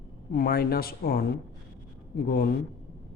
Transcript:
-1 গুণ।